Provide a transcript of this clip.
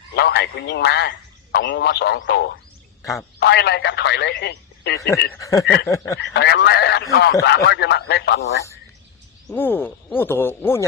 เราให้ผู้หญิงมา เอางูมาสองตัว ครับ ปล่อยไล่กัดข่อยเลย แต่กันแล่นอ้อมศาลเราอยู่นะในฝันไหม งูตัวงูใหญ่